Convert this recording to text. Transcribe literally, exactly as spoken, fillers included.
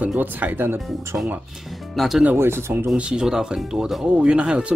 很多彩蛋的补充啊。那真的我也是从中吸收到很多的哦，原来还有这。